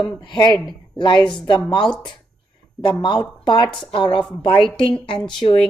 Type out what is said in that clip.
Head lies the mouth. The mouth parts are of biting and chewing.